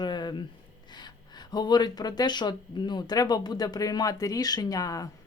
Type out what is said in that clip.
Говорить про те, що, ну, треба буде приймати рішення.